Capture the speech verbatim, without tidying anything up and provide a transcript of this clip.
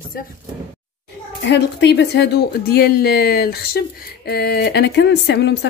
بزاف. هاد القطيبات هادو ديال الخشب آه أنا كنستعملهم.